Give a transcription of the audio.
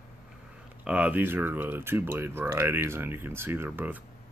These are the two-blade varieties, and you can see they're both